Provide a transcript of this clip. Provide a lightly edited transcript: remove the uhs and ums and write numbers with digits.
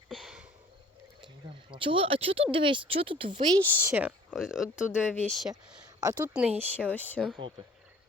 Чого, а чого тут, дивись, чого тут вище? От тут де вище, а тут нижче ось. Копи.